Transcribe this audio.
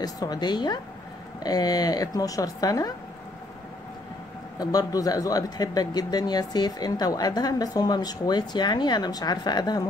السعودية، 12 سنة. برضو زقزوقة بتحبك جدا يا سيف انت وادهم، بس هما مش خوات يعني، أنا مش عارفة ادهم.